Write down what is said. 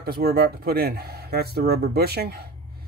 As we're about to put in. That's the rubber bushing.